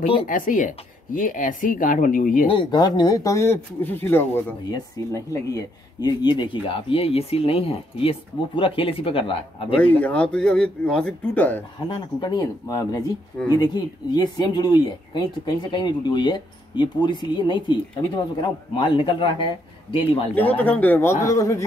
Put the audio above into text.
भैया ऐसे ही है, ये ऐसी गांठ बनी हुई है। नहीं गांठ नहीं हुई, तब ये इसे सीला हुआ था। भैया सील नहीं लगी है, ये देखिएगा आप, ये सील नहीं है, ये वो पूरा खेल इसी पे कर रहा है। आप भाई यहाँ तो ये अभी वहाँ से टूटा है। हाँ ना ना टूटा नहीं है विनय जी, ये देखिए ये सेम जुड़ी हुई है, कहीं कहीं से कहीं नहीं टूटी हुई है, ये पूरी सील ये नहीं थी, तभी तो मैं आपको कह रहा हूँ माल निकल रहा है, डेली माल जा रहा है।